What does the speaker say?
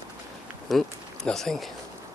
Nothing.